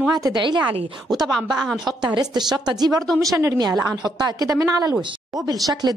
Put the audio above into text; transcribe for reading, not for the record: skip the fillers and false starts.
وهتدعي لي عليه. وطبعا بقى هنحط هرسه الشطه دي برده مش هنرميها، لا هنحطها كده من على الوش وبالشكل.